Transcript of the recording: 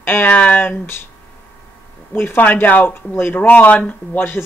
And we find out later on what his